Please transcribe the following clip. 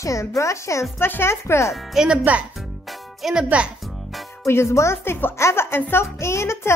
And brush and splash and scrub. In the bath, in the bath. We just wanna stay forever and soak in the tub.